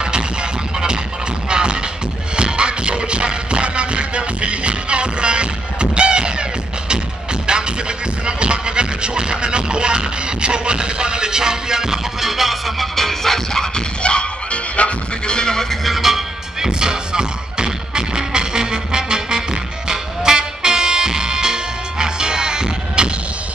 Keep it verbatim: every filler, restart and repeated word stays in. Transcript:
And show champion and make them feel alright. Dance with this and go back, I got the Trojan and number one. Throw one to the banner, the champion, back up in the dance, and back up in the session. That's the thing is in the thing in the this is a song.